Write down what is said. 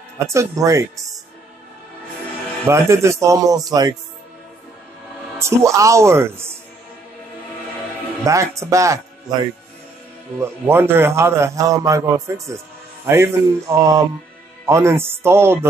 I took breaks, but I did this for almost like 2 hours back to back, like wondering how the hell am I going to fix this. I even uninstalled.